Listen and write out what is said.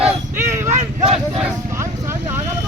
We want.